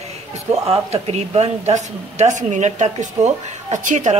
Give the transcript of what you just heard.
इसको आप तकरीबन 10 मिनट तक इसको अच्छी तरह।